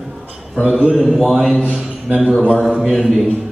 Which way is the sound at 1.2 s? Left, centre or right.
Right.